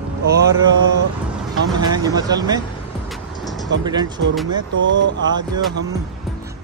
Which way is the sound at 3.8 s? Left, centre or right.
Centre.